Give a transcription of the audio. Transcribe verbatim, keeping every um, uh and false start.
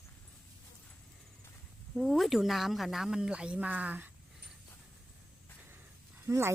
อุ้ยดูน้ำค่ะ น้ำมันไหลมา มันไหล